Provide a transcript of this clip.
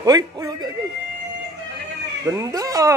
Uy! Uy, uy, uy, uy. Ganda!